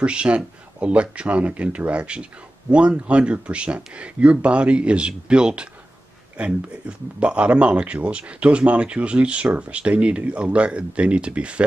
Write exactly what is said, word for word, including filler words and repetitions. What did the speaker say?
percent electronic interactions. one hundred percent. Your body is built and out of molecules. Those molecules need service. They need they need to be fed.